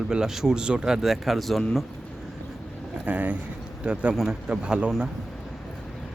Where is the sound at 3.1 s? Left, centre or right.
Right.